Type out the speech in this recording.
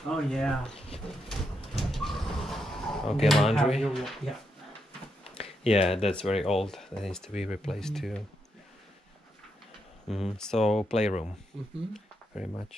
Oh yeah. Okay, laundry. Yeah. Yeah, that's very old. That needs to be replaced too. So playroom, very much.